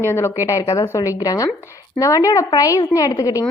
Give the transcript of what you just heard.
வந்து லொக்கேட் ஆயிருக்கதா சொல்லிக்கிறாங்க. இந்த வண்டியோட ப்ரைஸ்னு எடுத்துக்கிட்டிங்கன்னா.